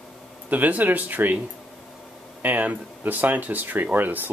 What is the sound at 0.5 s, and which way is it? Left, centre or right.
Speech, right.